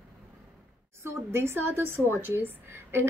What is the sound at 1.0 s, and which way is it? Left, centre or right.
A woman's voice, right.